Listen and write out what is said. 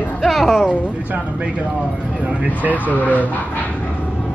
No. They're trying to make it all, you know, intense or whatever.